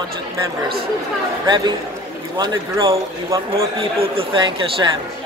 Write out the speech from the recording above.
Members. Rebbe, we want to grow, we want more people to thank Hashem.